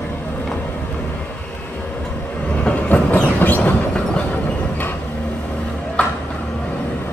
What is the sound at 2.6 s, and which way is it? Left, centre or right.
Train, centre.